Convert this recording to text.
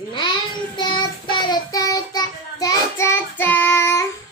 Ta ta ta ta ta ta ta.